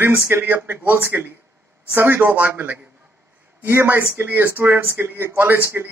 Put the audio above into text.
Dreams के लिए, अपने गोल्स के लिए सभी दौड़ भाग में लगे हुए हैं। ईएमआई के लिए, स्टूडेंट्स के लिए, कॉलेज के लिए।